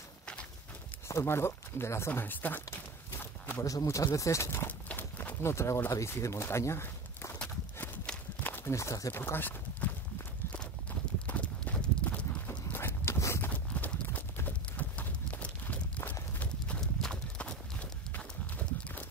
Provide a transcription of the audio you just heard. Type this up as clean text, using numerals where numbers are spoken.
Esto es malo de la zona esta. Y por eso muchas veces no traigo la bici de montaña en estas épocas.